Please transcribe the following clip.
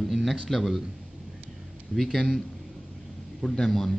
In NextLevel, we can put them on.